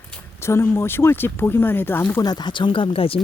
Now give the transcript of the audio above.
저는 뭐 시골집 보기만 해도 아무거나 다 정감 가지만.